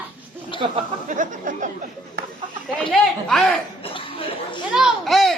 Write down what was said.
Silent. ஏய்.